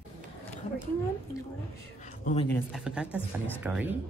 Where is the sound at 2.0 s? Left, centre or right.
Centre.